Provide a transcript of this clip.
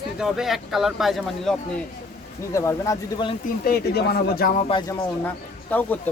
নিতে হবে। এক কালার পায়জামা নিলেও আপনি নিতে পারবেন। আর যদি বলেন তিনটাই এটা দিয়ে বানাবো, জামা পায়জামা ওড়না, তাও করতে।